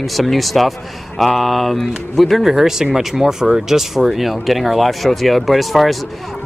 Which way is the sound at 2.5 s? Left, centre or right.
Centre.